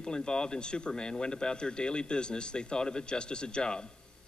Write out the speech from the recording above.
People involved in Superman went about their daily business, they thought of it just as a job.